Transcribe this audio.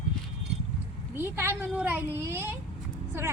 मी काय म्हणू राहिली, सगळ्या.